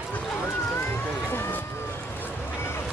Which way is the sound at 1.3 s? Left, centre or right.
Left.